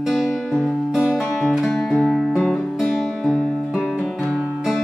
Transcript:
(no speech)